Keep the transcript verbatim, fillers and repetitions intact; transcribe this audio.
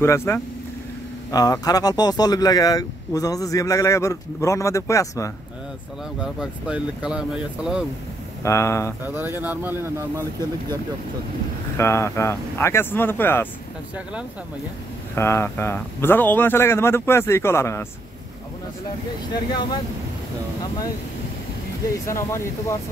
Ko'rasizlar. Qoraqalpog'istonliklarga, o'zingizni земляк larga bir biron nima deb qo'yasizmi? Ha, salom, Qoraqalpog'istonliklarga salom. Ha. Sardor aka, нормально, нормально keldik, gap yo'q. Ha, ha. Aka, siz nima deb qo'yasiz? Tavsiya qilamiz hammaga. Ha, ha. Bizlarni obunachilarga nima deb qo'yasizlar ikkovlaringiz? Obunachilarga ishlarga omad. Hamma uyga eson omon yetib borsin.